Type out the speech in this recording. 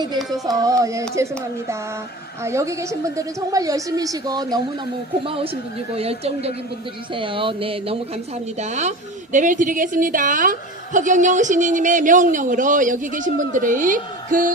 계셔서 예, 죄송합니다. 아, 여기 계신 분들은 정말 열심히시고 너무너무 고마우신 분들이고 열정적인 분들이세요. 네, 너무 감사합니다. 레벨 드리겠습니다. 허경영 신이님의 명령으로 여기 계신 분들의 그